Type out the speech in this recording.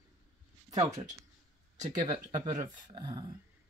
Felted to give it a bit of